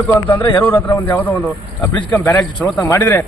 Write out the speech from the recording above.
ಅಂತಂದ್ರೆ ಯರೂರ್ ಹತ್ರ ಒಂದು ಯಾವುದೋ ಒಂದು bridge come barrage ಚಲೋ ಮಾಡಿದ್ರೆ.